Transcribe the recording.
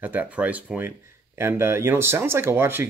at that price point. And, you know, it sounds like a watch you